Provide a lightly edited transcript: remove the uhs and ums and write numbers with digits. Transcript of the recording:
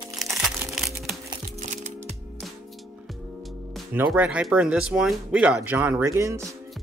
No red hyper in this one. We got John Riggins.